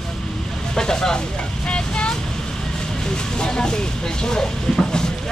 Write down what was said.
要食啥？白秋。白秋咧。